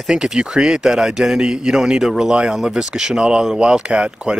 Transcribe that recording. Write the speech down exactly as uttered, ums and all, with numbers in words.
I think if you create that identity, you don't need to rely on Laviska Shenault or the Wildcat quite.